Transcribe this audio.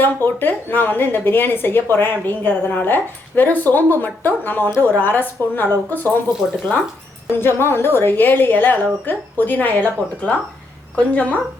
போட்டு நான் வந்து இந்த பிரியாணி செய்ய போகிறேன் அப்படிங்கிறதுனால வெறும் சோம்பு மட்டும் நம்ம வந்து ஒரு அரை ஸ்பூன் அளவுக்கு சோம்பு போட்டுக்கலாம். கொஞ்சமாக வந்து ஒரு 7 இலை அளவுக்கு புதினா இலை போட்டுக்கலாம். கொஞ்சமாக.